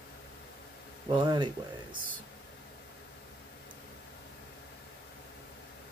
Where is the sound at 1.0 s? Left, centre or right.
Centre.